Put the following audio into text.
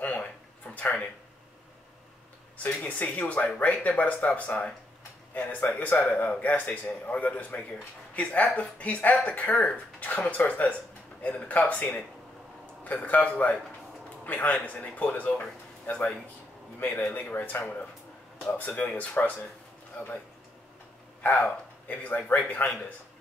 On from turning. So you can see he was like right there by the stop sign, and it's like it's at a gas station. All you gotta do is make here. He's at the curve coming towards us, and then the cops seen it because the cops were like behind us, and they pulled us over. And it's like you made a illegal right turn when a civilian was crossing. I was like, how? If he's like right behind us.